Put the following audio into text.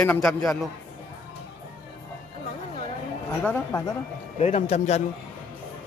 500 cho anh luôn. Anh vẫn ngồi đây. À đó đó, bàn đó đó. Để 500 cho anh luôn.